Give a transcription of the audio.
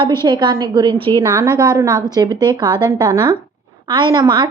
అభిషేకాన్ని గురించి నాన్నగారు నాకు చెబితే కాదంటానా? ఆయన మాట.